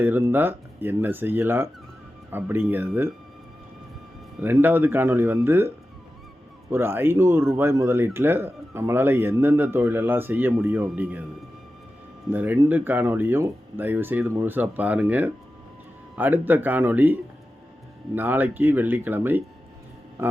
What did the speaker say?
இருந்தால் என்ன செய்யலாம் அப்படிங்கிறது. ரெண்டாவது காணொளி வந்து ஒரு 500 ரூபாய் முதலீட்டில் நம்மளால் எந்தெந்த தொழிலெல்லாம் செய்ய முடியும் அப்படிங்கிறது. இந்த ரெண்டு காணொளியும் தயவு செய்து முழுசாக பாருங்கள். அடுத்த காணொளி நாளைக்கு வெள்ளிக்கிழமை.